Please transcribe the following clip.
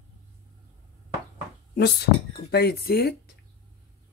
نص كوباية زيت.